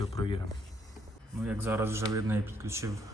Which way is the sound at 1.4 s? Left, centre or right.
Centre.